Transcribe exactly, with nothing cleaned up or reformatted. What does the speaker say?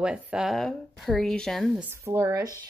With uh, Parisian, this Flourish.